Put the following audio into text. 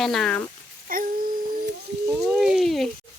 น้ำ อุ้ย.